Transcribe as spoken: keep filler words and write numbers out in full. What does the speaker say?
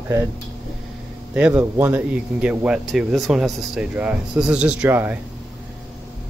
Head. They have a one that you can get wet too, but this one has to stay dry. So this is just dry.